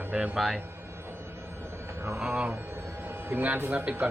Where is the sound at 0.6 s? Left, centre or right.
Right.